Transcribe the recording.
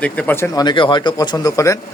দেখতে পাচ্ছেন, অনেকে হয়তো পছন্দ করেন।